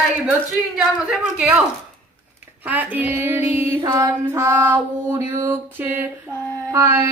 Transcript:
이게 몇 층인지 한번 세볼게요. 1, 2, 3, 4, 5, 6, 7, 8,